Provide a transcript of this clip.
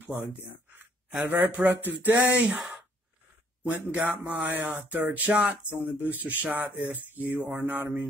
Plugged in. Had a very productive day. Went and got my third shot. It's only booster shot if you are not immune.